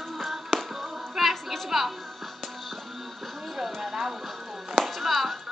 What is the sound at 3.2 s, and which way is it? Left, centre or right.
Music, centre.